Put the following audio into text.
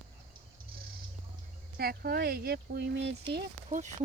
দেখো এই যে পুঁই মেয়েটি খুব।